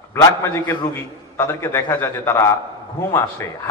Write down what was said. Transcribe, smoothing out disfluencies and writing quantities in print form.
Black ম্যাজিকের রোগী, তাদেরকে দেখা যায় যে তারা ঘুম আসে।